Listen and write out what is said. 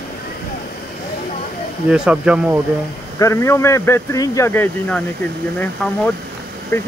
ये सब जमा हो गए हैं। गर्मियों में बेहतरीन जगह है जी नहाने के लिए। मैं हम खुद।